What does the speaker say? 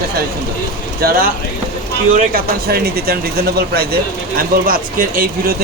শাড়ি সুন্দর। যারা পিওরের কাতান শাড়ি নিতে চান রিজনেবল প্রাইসে, আমি বলবো আজকের এই ভিডিওতে।